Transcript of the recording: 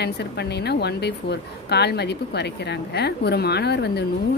Answer பண்ணீங்கன்னா 1/4 கால் மதிப்பு குறைக்கிறாங்க. ஒரு மாணவர் வந்து 100